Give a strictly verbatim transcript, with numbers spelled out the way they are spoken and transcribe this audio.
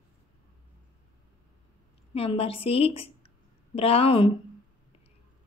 Number six, brown.